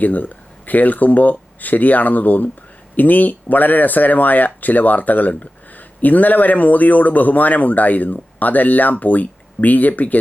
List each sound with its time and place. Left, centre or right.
0.0 s speech: left